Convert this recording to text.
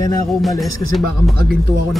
Na ako umalis kasi baka makaginto ako.